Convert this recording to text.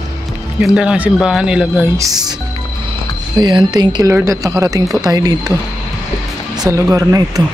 Ganda ng simbahan nila, guys. Ayan, thank you Lord at nakarating po tayo dito sa lugar na ito.